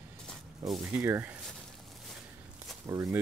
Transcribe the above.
Over here, we're removing.